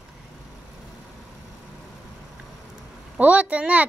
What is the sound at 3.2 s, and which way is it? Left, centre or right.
Speech, right.